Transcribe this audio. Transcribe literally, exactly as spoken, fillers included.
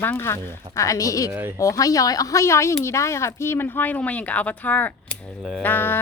บ้างคะ นี่ครับ อ่ะอันนี้อีก หมดเลย โอ้ห้อยย้อยอ๋อห้อยย้อยอย่างนี้ได้อะค่ะ พี่มันห้อยลงมาอย่างกับอวตาร ได้เลย ได้